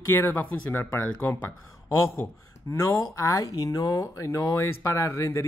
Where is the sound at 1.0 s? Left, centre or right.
Left.